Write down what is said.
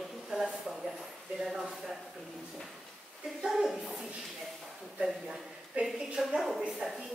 Tutta la storia della nostra penisola. Territorio difficile, tuttavia, perché abbiamo questa